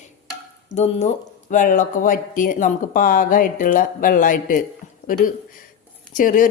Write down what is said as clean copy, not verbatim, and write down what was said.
ഇതൊന്ന് വെള്ളമൊക്കെ വറ്റി നമുക്ക് പാകമായിട്ടുള്ള വെള്ളമായിട്ട് ഒരു ചെറിയൊരു.